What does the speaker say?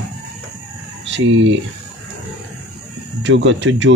Si Jugacho.